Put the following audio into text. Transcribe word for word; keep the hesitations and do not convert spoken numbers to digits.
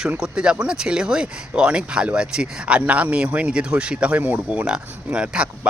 করতে যাবো না ছেলে হয়ে, অনেক ভালো আছি। আর না মেয়ে হয়ে নিজে ধর্ষিতা হয়ে মরবো না, থাকুক।